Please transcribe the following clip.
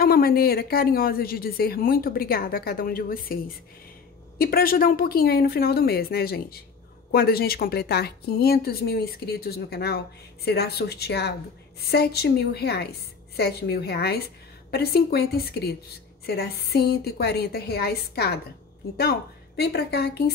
É uma maneira carinhosa de dizer muito obrigado a cada um de vocês. E para ajudar um pouquinho aí no final do mês, né, gente? Quando a gente completar 500 mil inscritos no canal, será sorteado 7 mil reais. 7 mil reais para 50 inscritos. Será 140 reais cada. Então, vem pra cá, quem